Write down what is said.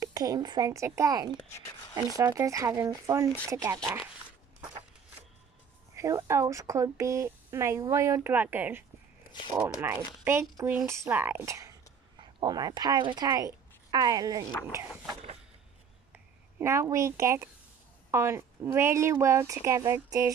Became friends again and started having fun together. Who else could be my royal dragon, or my big green slide, or my pirate island? Now we get on really well together.